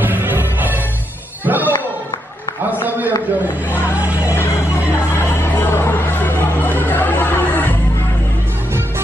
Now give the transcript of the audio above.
ბრავო! ანსამბლი აბჯარი.